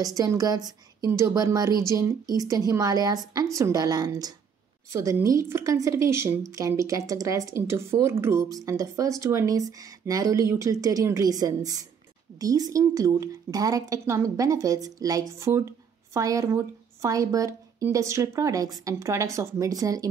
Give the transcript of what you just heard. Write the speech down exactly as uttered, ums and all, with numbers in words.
Western Ghats, Indo-Burma region, Eastern Himalayas and Sundaland. So the need for conservation can be categorized into four groups, and the first one is narrowly utilitarian reasons. These include direct economic benefits like food, firewood, fiber, industrial products and products of medicinal